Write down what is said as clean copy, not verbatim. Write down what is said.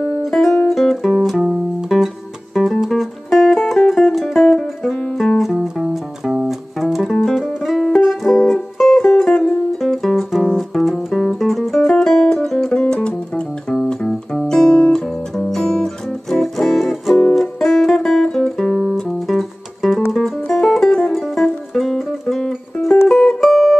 (no speech)